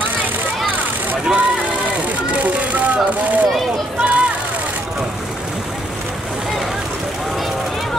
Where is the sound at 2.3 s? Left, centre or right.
Right.